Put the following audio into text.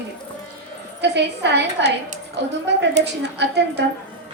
तसेच सायंकाळी औदुंबर प्रदक्षिणा अत्यंत.